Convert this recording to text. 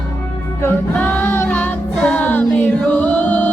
ก็เพราะรักเธอไม่รู้